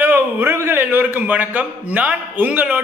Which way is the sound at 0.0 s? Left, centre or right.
Right.